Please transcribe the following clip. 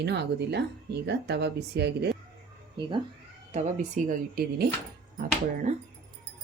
ಏನೂ ಆಗೋದಿಲ್ಲ. ಈಗ ತವಾ ಬಿಸಿಯಾಗಿದೆ. ಈಗ ತವಾ ಬಿಸಿಗಾಗಿ ಇಟ್ಟಿದ್ದೀನಿ, ಹಾಕ್ಕೊಳ್ಳೋಣ.